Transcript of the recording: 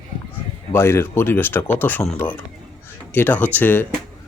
বাইরের পরিবেশটা কত সুন্দর। এটা হচ্ছে।